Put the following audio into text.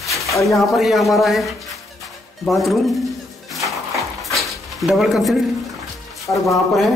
और यहाँ पर ये हमारा है bathroom double concealed, और वहाँ पर है।